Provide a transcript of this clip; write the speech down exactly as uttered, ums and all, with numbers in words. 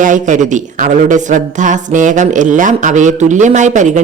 കരുതി. അവളുടെ ശ്രദ്ധ, സ്നേഹം എല്ലാം അവയെ തുല്യമായി പരിഗണിച്ചു.